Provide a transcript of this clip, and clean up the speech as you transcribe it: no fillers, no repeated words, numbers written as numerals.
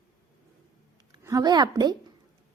હવે આપણે